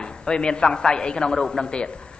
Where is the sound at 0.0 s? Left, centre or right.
Left.